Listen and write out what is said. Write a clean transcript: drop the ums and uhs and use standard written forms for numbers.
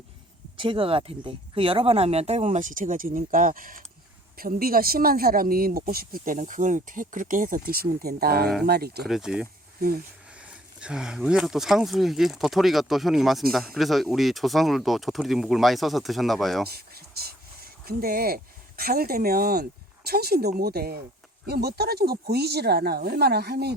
제거가 된대. 그 여러 번 하면 떫은 맛이 제거되니까 변비가 심한 사람이 먹고 싶을 때는 그걸 그렇게 해서 드시면 된다 이 말이죠. 그러지. 응. 자, 의외로 또 상수액이 도토리가 또 효능이 많습니다. 그래서 우리 조상들도 도토리 묵을 많이 써서 드셨나 봐요. 그렇지. 근데 가을 되면 천신도 못해. 이거 뭐 떨어진 거 보이지를 않아. 얼마나 할머니.